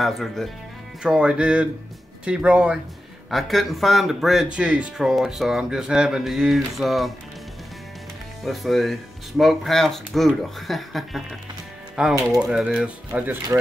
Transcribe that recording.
That Troy did, T-Roy. I couldn't find the bread cheese, Troy, so I'm just having to use, let's see, Smokehouse Gouda. I don't know what that is. I just grabbed.